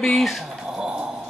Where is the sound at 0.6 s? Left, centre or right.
Centre.